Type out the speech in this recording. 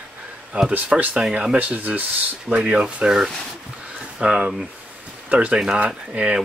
This first thing, I messaged this lady over there Thursday night, and